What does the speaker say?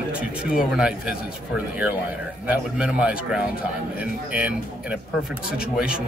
To two overnight visits for the airliner, and that would minimize ground time. And in a perfect situation,